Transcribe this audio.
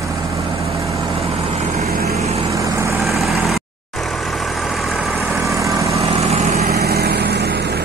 (no speech)